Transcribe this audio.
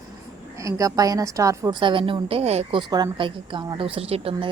ఇంకా పైన star fruits అవన్నీ ఉంటే కోసుకోవడానికి పైకి ఎక్కాం అనమాట. ఉసిరి చెట్టు ఉంది.